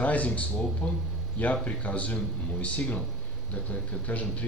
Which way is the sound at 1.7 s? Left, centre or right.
Left.